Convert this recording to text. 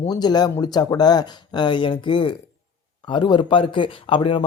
மூஞ்சில முழிச்சா கூட எனக்கு அருவருப்பாக இருக்குது அப்படின்ற.